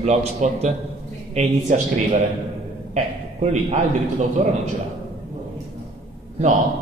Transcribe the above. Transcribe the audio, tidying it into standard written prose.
Blogspot e inizia a scrivere. Quello lì ha il diritto d'autore o non ce l'ha? No?